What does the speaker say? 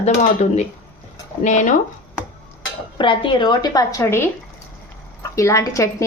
అర్థమవుతుంది. నేను ప్రతి రోటి పచ్చడి ఇలాంటి చట్నీ.